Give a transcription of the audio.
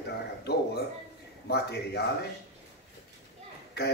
Dar a două materiale.